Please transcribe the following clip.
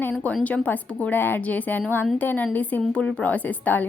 నేను కొంచెం పసుపు కూడా యాడ్ చేశాను. అంతేనండి, సింపుల్ ప్రాసెస్ తాలింపు.